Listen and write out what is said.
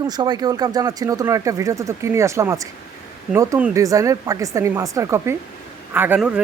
সবাইকে welcome জানাচ্ছি নতুন একটা ভিডিওতে। তো কী নিয়ে আসলাম আজকে? নতুন ডিজাইনের পাকিস্তানি মাস্টার কপি আগানোর।